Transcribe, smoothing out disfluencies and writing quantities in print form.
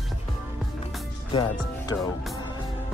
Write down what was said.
That's dope.